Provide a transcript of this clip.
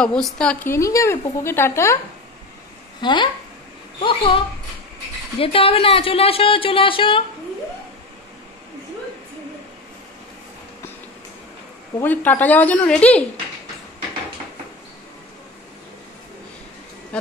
অবস্থা, কে নিয়ে যাবে পোকোকে টাটা? হ্যাঁ পোকো যেতে হবে না, চলে আসো চলে আসো। পোকো টাটা যাওয়ার জন্য রেডি?